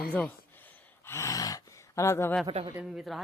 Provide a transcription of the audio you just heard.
જો, હાલો તો હવે ફટાફટ એમ મિત્રો.